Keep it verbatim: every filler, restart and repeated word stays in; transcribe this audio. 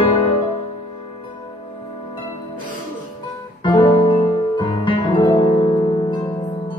(no speech)